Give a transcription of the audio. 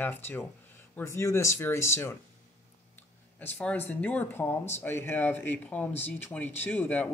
Have to review this very soon. As far as the newer Palms, I have a Palm Z22 that